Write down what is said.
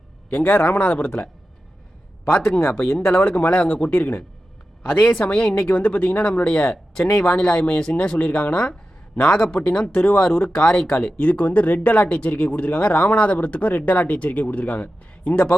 எங்கே? ராமநாதபுரத்தில். பார்த்துக்குங்க அப்போ எந்த லெவலுக்கு மழை அங்கே கொட்டியிருக்குன்னு. அதே சமயம் இன்றைக்கி வந்து பார்த்திங்கன்னா நம்மளுடைய சென்னை வானிலை ஆய்வு மையம் என்ன சொல்லியிருக்காங்கன்னா, நாகப்பட்டினம், திருவாரூர், காரைக்கால் இதுக்கு வந்து ரெட் அலர்ட் எச்சரிக்கை கொடுத்துருக்காங்க. ராமநாதபுரத்துக்கும் ரெட் அலர்ட் எச்சரிக்கை கொடுத்துருக்காங்க. இந்த